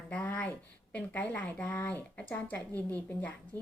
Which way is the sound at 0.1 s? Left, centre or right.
Centre.